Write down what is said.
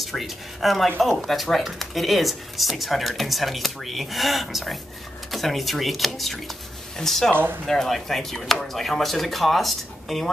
Street. And I'm like, oh, that's right. It is 673, I'm sorry, 73 King Street. And so they're like, thank you. And Jordan's like, how much does it cost? Anyone?